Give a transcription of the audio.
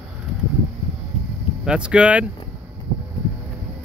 That's good.